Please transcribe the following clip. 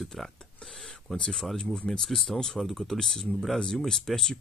Trata. Quando se fala de movimentos cristãos fora do catolicismo no Brasil, uma espécie de